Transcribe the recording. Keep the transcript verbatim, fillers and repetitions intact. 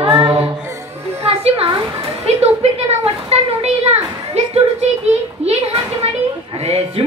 ಕಾಸಿಮ, ಇದು ಉಪ್ಪಿಟ್ಟು ನಾ ಒಟ್ಟ ನೋಡೇ ಇಲ್ಲ. ಎಷ್ಟು ರುಚಿ ಐತಿ, ಏನ್ ಹಾಕಿ ಮಾಡಿ? ಅರೇ.